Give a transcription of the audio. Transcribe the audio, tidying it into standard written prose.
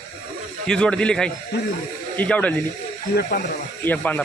ही जोड दिली काय? ही केवढ्याला दिली? ही 1.15. 1.15.